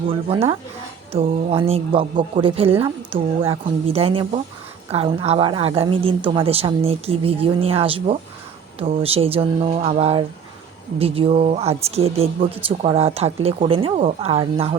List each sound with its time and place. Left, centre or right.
0.1 s speech: centre